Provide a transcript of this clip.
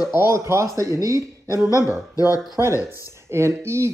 All the costs that you need. And remember, there are credits and